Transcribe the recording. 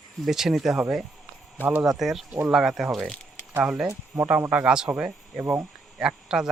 বেছে নিতে হবে, ভালো জাতের ওল লাগাতে হবে, তাহলে মোটা মোটা গাছ হবে এবং একটা।